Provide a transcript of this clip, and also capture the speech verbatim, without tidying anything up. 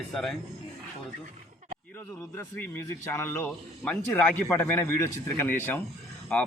ఇస్తారని కోరుతూ, ఈరోజు రుద్రశ్రీ మ్యూజిక్ ఛానల్లో మంచి రాఖీ పాటమైన వీడియో చిత్రీకరణ చేశాం. ఆ.